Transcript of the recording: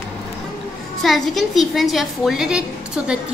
So as you can see friends, we have folded it so that